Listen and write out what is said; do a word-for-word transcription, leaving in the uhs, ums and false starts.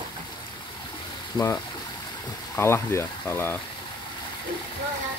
Cuma kalah dia, kalah.